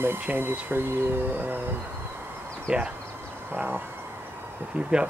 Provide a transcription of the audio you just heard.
Make changes for you. Yeah, wow. If you've got